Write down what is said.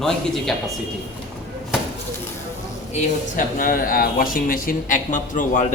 9 KG capacity. এই হচ্ছে আপনার ওয়াশিং মেশিন, একমাত্র ওয়ার্ল্ডের।